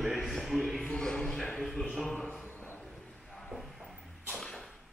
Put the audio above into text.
Il faut.